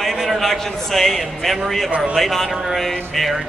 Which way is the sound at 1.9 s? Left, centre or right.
Right.